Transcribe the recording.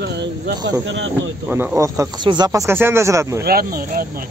Запаска родной. Mana orqa qismi, запаска si ham даже родной. Родной, родной.